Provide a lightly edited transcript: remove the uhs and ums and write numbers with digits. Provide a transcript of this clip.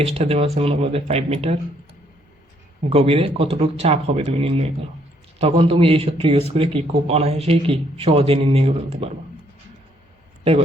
বেসটা দেওয়া আছে মনে করো 5 মিটার গভীরে কতটুকু চাপ হবে তুমি নির্ণয় করো। তখন তুমি এই সূত্র ইউজ করে কি খুব অনায়াসেই কি সহজে নির্ণয় করে ফেলতে পারবা। দেখো।